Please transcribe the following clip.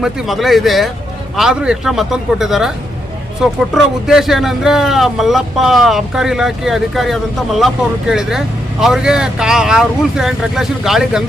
ಅನುಮತಿ ಮೊದಲೇ ಇದೆ, ಆದರೂ ಎಕ್ಸ್ಟ್ರಾ ಮತ್ತೊಂದು ಕೊಟ್ಟಿದ್ದಾರೆ. ಸೊ ಕೊಟ್ಟಿರೋ ಉದ್ದೇಶ ಏನಂದರೆ, ಮಲ್ಲಪ್ಪ, ಅಬಕಾರಿ ಇಲಾಖೆ ಅಧಿಕಾರಿ ಆದಂಥ ಮಲ್ಲಪ್ಪ ಅವ್ರನ್ನ ಕೇಳಿದರೆ ಅವ್ರಿಗೆ ಆ rules and regulation ಗಾಳಿ ಗಂಧ.